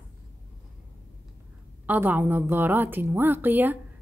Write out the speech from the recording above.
أضع نظارات واقية.